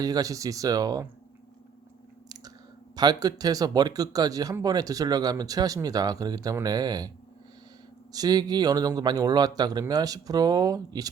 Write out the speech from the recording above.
가실 수 있어요. 발끝에서 머리끝까지 한 번에 드시려고 하면 체하십니다. 그렇기 때문에 수익이 어느 정도 많이 올라왔다 그러면 10%,